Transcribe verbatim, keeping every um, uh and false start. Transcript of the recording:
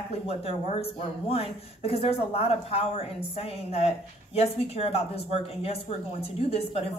What their words were. One, because there's a lot of power in saying that, yes, we care about this work and yes, we're going to do this, but if